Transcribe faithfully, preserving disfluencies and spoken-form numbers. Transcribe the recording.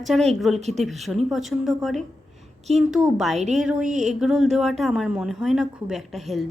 বাচ্চারা এগরোল খেতে ভীষণই পছন্দ করে, কিন্তু বাইরের ওই এগরোল দেওয়াটা আমার মনে হয় না খুব একটা হেলদি।